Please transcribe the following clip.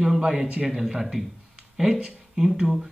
Given by HA delta T. H into